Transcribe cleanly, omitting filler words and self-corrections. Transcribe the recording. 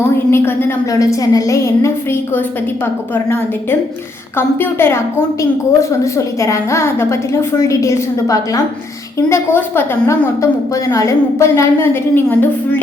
இன்றைக்கி வந்து நம்மளோட சேனலில் என்ன ஃப்ரீ கோர்ஸ் பற்றி பார்க்க போகிறோன்னா வந்துட்டு computer accounting course வந்து சொல்லித்தராங்க. அதை பற்றின ஃபுல் டீட்டெயில்ஸ் வந்து பார்க்கலாம். இந்த கோர்ஸ் பார்த்தோம்னா மொத்தம் 30 நாள். 30 நாளுமே வந்துட்டு நீங்கள் வந்து ஃபுல்